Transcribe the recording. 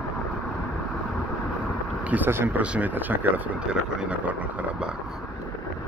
Chissà se in prossimità c'è anche la frontiera con il Nagorno-Karabakh.